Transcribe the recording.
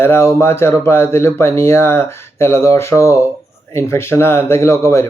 പിള്ളേരാകുമ്പോൾ ആ ചെറുപ്രായത്തിൽ പനിയോ ജലദോഷമോ ഇൻഫെക്ഷനോ എന്തെങ്കിലുമൊക്കെ വരും.